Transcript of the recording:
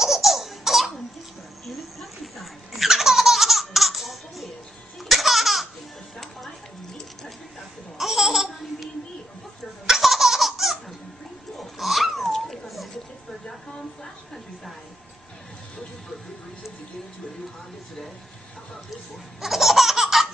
In Pittsburgh and its countryside. Fall foliage. Take advantage or stop by a unique country festival. Find B&B or book your hotel discounts and free fuel from Geico. Click on visitpittsburgh.com/countryside. Looking for a good reason to get into a new Honda today? How about this one?